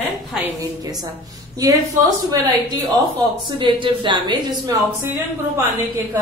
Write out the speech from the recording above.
है थाइमिन के साथ। यह है first variety of oxidative damage, जिसमें ऑक्सीजन ग्रुप आने के